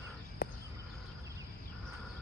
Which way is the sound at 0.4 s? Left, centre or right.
Left.